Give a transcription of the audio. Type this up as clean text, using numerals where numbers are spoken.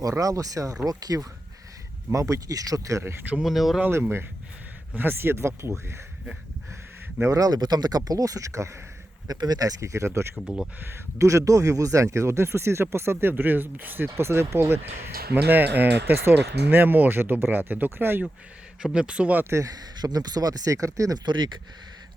Оралося років, мабуть, із 4. Чому не орали ми? У нас є два плуги. Не орали, бо там така полосочка, не пам'ятаю, скільки рядочка було. Дуже довгі, вузенькі. Один сусід вже посадив, другий сусід посадив поле. Мене Т-40 не може добрати до краю, щоб не псувати цієї картини. Вторік.